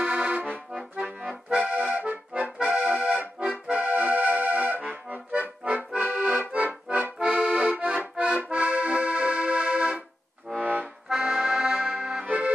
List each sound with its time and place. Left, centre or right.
0.0 s accordion: centre
0.7 s accordion: right
10.6 s accordion: right
11.1 s accordion: centre
12.3 s accordion: right